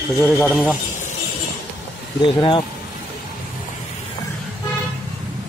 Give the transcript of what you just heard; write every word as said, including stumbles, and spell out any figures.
Rajouri garden का देख रहे हैं आप।